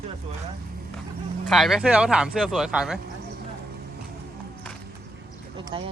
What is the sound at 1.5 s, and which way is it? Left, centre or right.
Speech, centre.